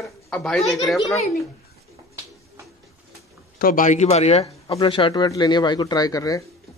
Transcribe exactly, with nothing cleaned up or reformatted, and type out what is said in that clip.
अब भाई देख रहे हैं अपना, तो भाई की बारी है, अपना शर्ट वर्ट लेनी है, भाई को ट्राई कर रहे हैं।